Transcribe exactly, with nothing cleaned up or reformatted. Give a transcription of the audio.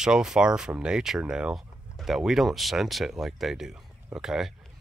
So far from nature now that we don't sense it like they do, okay?